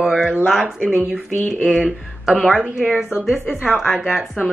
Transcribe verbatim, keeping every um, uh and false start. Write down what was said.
Locks, and then you feed in a Marley hair. So this is how I got some